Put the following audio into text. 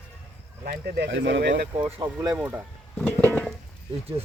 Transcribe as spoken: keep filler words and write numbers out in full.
লাইনটা দেখে সবগুলাই মোটা। এইটা।